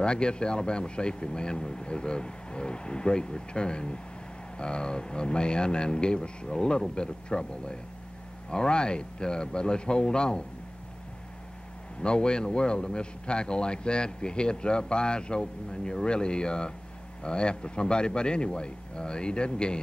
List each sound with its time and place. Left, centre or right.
0.0 s a man's voice: left
12.0 s a man's voice: left